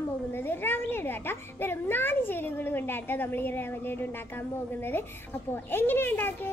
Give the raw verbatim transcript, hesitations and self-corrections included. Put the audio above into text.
പോകുന്നത് റവ ലഡു ആട്ടോ. വെറും നാല് ചേരുവകൾ കൊണ്ടാട്ടോ നമ്മൾ ഈ റവ ലഡു ഉണ്ടാക്കാൻ പോകുന്നത്. അപ്പോൾ എങ്ങനെ ഉണ്ടാക്കുക?